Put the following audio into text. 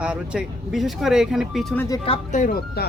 আর হচ্ছে বিশেষ করে এখানে পিছনে যে কাপ্তাই হ্রদটা।